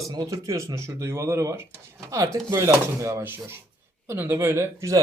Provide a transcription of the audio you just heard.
Oturtuyorsunuz. Şurada yuvaları var. Artık böyle açılmaya başlıyor. Bunun da böyle güzel.